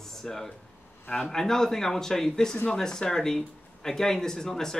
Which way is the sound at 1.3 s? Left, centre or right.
Centre.